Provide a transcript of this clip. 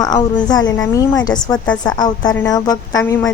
आवरून झाले ना, मी माझ्या स्वतःचा अवतार न बघता मी.